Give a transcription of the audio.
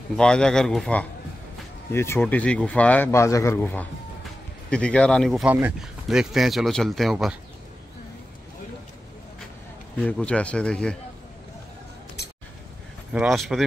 बाजाघर गुफा, ये छोटी सी गुफा है बाजाघर गुफा। थी क्या रानी गुफा में, देखते हैं, चलो चलते हैं ऊपर। ये कुछ ऐसे देखिए, राष्ट्रपति।